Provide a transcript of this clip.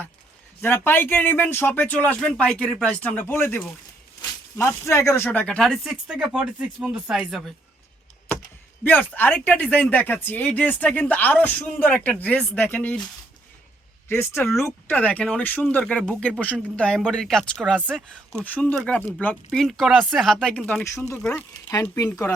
যারা পাইকারি নেবেন শপে চলে আসবেন, পাইকারি প্রাইসটা আমরা বলে দেবো। মাত্র 1100 টাকা, 36 থেকে 46 পর্যন্ত সাইজ হবে। ভিউয়ার্স, আরেকটা ডিজাইন দেখাচ্ছি। এই ড্রেসটা কিন্তু আরো সুন্দর একটা ড্রেস। দেখেন এই ড্রেসটার লুকটা দেখেন, অনেক সুন্দর করে বুকের পোর্শন কিন্তু এমব্রয়ডারি কাজ করা আছে, খুব সুন্দর করে আপনি ব্লক প্রিন্ট করা আছে, হাতায় কিন্তু অনেক সুন্দর করে হ্যান্ড প্রিন্ট করা।